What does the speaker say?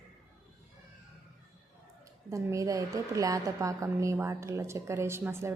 దాని మీద అయితే ఇప్పుడు లేత పాకంని వాటర్లో చక్కెర వేసి మసల.